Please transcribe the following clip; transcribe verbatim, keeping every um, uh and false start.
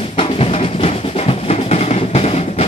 (no speech)